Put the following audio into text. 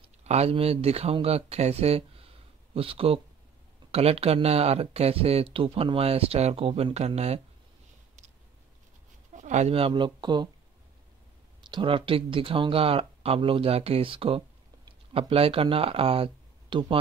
आज मैं दिखाऊंगा कैसे उसको कलेक्ट करना है और कैसे तूफान माया स्ट्राइकर को ओपन करना है। आज मैं आप लोग को थोड़ा ट्रिक दिखाऊंगा और आप लोग जाके इसको अप्लाई करना। तूफान।